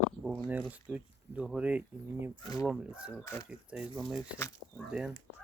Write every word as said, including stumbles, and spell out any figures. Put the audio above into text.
Бо вони ростуть догори і мені ломляться, отак як цей зломився. Один.